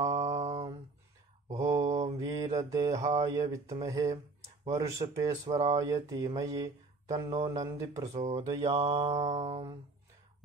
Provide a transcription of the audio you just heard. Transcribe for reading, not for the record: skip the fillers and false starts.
ॐ वीरदेहाय विद्महे वृषभेश्वराय धीमहि तन्नो नन्दी प्रचोदयात्।